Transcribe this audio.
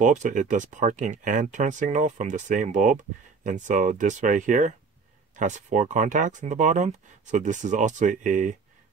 Bulb, so it does parking and turn signal from the same bulb. And so this right here has 4 contacts in the bottom. So this is also a